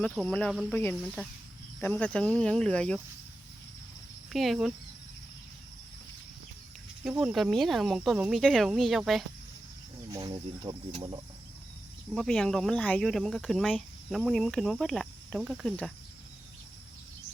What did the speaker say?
มาถมมาแล้วมันไม่เห็นมันจ้ะแต่มันก็จะยังเหลืออยู่ พี่ไงคุณ อยู่พุ่นก็มีนะหมองต้นหมองมีเจ้าเห็นหมองมีเจ้าไป มองในดินถมดินมันเนาะ บ่เป็นหยังดอกมันหลายอยู่เดี๋ยวมันก็ขึ้นไหมน้ำมันนี้มันขึ้นมาเบิดละเดี๋ยวมันก็ขึ้นจ้ะ